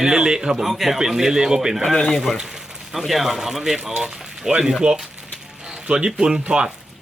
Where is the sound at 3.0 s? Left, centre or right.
Centre.